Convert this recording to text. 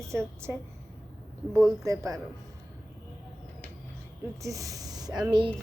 হচ্ছে বলতে পারো। আমি।